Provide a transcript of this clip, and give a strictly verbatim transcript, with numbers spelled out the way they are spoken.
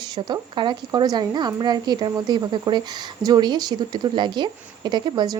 বিশেষত কারা কী করো জানি না, আমরা আর কি এটার মধ্যে এইভাবে করে জড়িয়ে সিঁদুর টিঁদুর লাগিয়ে এটাকে বজরং।